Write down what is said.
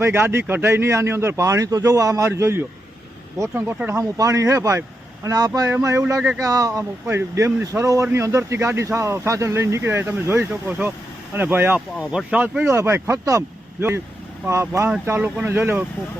ભાઈ ગાડી કઢાઈ નહીં આની અંદર પાણી તો જોવો, આ મારે જોઈ લ્યો, ગોઠણ ગોઠણ સામું પાણી છે ભાઈ. અને આ ભાઈ એમાં એવું લાગે કે આ કોઈ ડેમની સરોવરની અંદરથી ગાડી સાધન લઈને નીકળે, તમે જોઈ શકો છો. અને ભાઈ આ વરસાદ પડ્યો ભાઈ, ખતમ. જો આ વાહન ચાલકોને જોઈ લો.